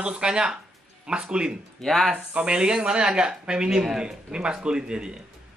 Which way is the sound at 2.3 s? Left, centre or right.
Right.